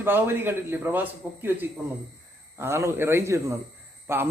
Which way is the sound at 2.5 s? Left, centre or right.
Right.